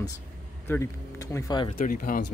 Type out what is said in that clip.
30, 25 or 30 pounds.